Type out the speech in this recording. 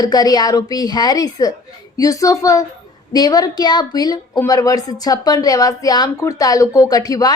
કરી આરોપી હેરિસ યુસુફ દેવરકિયા ભીલ, ઉંમર વર્ષ 56, રહેવાસી આમખુર, તાલુકો કઠીવાડ.